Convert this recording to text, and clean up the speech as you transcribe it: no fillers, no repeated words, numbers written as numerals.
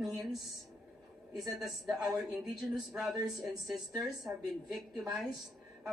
Means is that our indigenous brothers and sisters have been victimized.